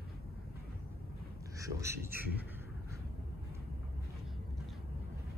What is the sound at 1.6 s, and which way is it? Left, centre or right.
Speech, centre.